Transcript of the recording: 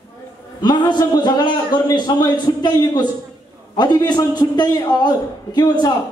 महासङ्घको झगडा गर्ने समय छुट्याइएको छ, अधिवेशन छुट्याइ के भन्छ।